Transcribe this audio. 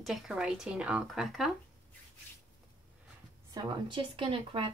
decorating our cracker. So I'm just going to grab